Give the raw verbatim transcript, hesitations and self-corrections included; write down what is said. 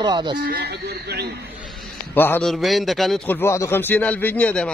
بس. واحد وأربعين. واحد وأربعين ده كان يدخل في واحد وخمسين ألف جنيه ده.